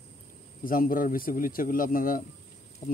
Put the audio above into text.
জাম্বুরার বিচিগুলো ইচ্ছা করলে আপনারা।